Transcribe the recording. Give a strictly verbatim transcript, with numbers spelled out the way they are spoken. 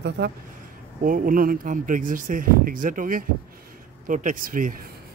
था, वो उन्होंने कहा हम ब्रेग्जिट से एग्जिट हो गए तो टैक्स फ्री है।